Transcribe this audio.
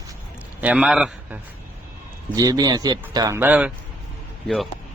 MR JB 8058, બરાબર. જો.